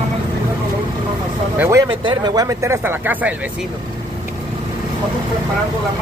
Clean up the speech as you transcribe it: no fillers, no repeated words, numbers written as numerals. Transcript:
Me voy a meter hasta la casa del vecino. Estamos preparando la.